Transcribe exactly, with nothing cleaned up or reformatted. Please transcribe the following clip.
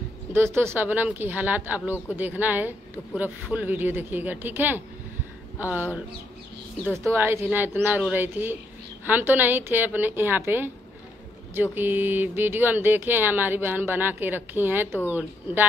दोस्तों शबनम की हालात आप लोगों को देखना है तो पूरा फुल वीडियो देखिएगा, ठीक है। और दोस्तों आई थी ना, इतना रो रही थी। हम तो नहीं थे अपने यहाँ पे, जो कि वीडियो हम देखे हैं, हमारी बहन बना के रखी हैं तो।